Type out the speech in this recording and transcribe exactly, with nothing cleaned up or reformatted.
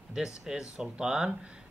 This is Sultan.